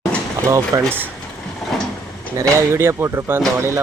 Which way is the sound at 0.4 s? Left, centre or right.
Right.